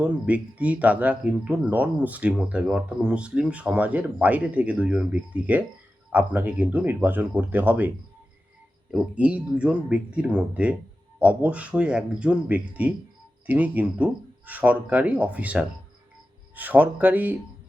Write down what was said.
ব্যক্তি তারা কিন্তু নন মুসলিম হতে হবে, অর্থাৎ মুসলিম সমাজের বাইরে থেকে দুজন ব্যক্তিকে আপনাকে কিন্তু নির্বাচন করতে হবে। এবং এই দুজন ব্যক্তির মধ্যে অবশ্যই একজন ব্যক্তি তিনি কিন্তু সরকারি অফিসার, সরকারি।